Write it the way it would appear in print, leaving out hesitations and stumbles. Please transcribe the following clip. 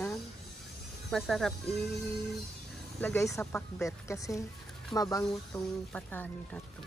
Masarap ilagay sa pakbet kasi mabango tong patani na to.